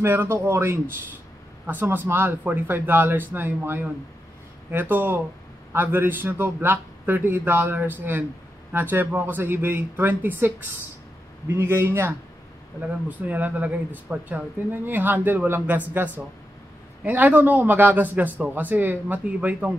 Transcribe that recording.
Meron tong orange. Kaso mas mahal, $45 na yung mga yon. Ito, average na to, black, $38, and na-check ako sa eBay, 26 binigay niya. Talagang gusto niya lang talaga i-dispatch siya. Tingnan niyo yung handle, walang gas-gas, oh. And I don't know kung magagasgas to kasi matibay itong.